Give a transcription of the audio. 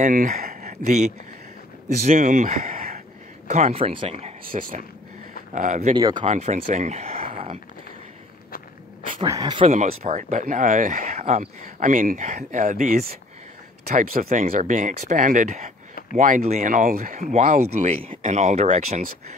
In the Zoom conferencing system, video conferencing, for the most part. But I mean, these types of things are being expanded widely and wildly in all directions.